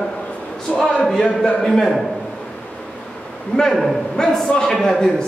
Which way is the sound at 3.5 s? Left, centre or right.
Centre.